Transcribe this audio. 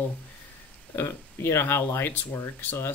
You know how lights work, so